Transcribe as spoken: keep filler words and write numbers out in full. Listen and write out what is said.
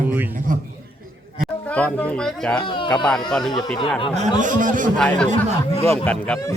นะครับ ก่อนที่จะกลับบ้านก่อนที่จะปิดงานเฮา มาเด้อมาเด้อ ถ่ายรูปร่วมกันครับ